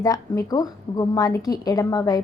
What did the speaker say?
మీకు గుమ్మానికి ఎడమ వైపు.